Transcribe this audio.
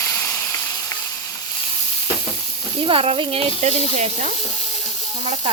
ഈ വറവ് ഇങ്ങനെ ഇട്ടതിന് ശേഷം നമ്മുടെ